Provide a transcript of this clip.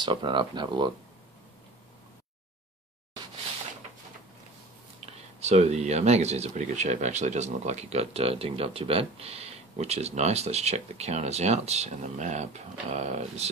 Open it up and have a look. So the magazine's in pretty good shape, actually. It doesn't look like it got dinged up too bad, which is nice. Let's check the counters out and the map. This